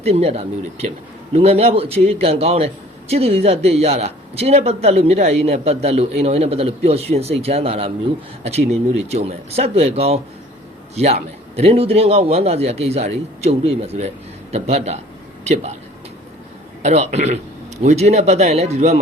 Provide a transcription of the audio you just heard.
သင့်မြတ်တာမျိုးတွေဖြစ်မယ်။လူငယ်များဖို့အခြေကံကောင်းတယ်။ချစ်သူရည်းစားသစ်ရတာအခြေနဲ့ပတ်သက်လို့မေတ္တာရေးနဲ့ပတ်သက်လို့အိမ်ထောင်ရေးနဲ့ပတ်သက်လို့ပျော်ရွှင်စိတ်ချမ်းသာတာမျိုးအခြေအနေမျိုးတွေကြုံမယ်။အဆက်အသွယ်ကောင်းရမယ်။သတင်းထူးသတင်းကောင်းဝမ်းသာစရာကိစ္စတွေကြုံတွေ့မယ်ဆိုတော့တပတ်တာဖြစ်ပါတယ်။အဲ့တော့ငွေကြေးနဲ့ပတ်သက်ရင်လည်းဒီတော့